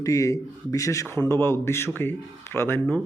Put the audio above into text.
বিশেষ খণ্ড বা উদ্দেশ্যকে প্রাধান্য।